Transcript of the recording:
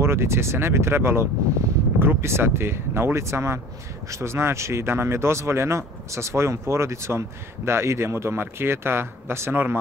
Porodice se ne bi trebalo grupisati na ulicama, što znači da nam je dozvoljeno sa svojom porodicom da idemo do marketa, da se normalno